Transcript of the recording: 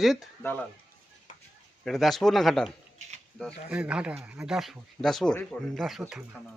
জিৎ দালাল। এটা দাসপুর না ঘাটাল? ঘাটা, দাসপুর। দাসপুর। দাসপুর থানা।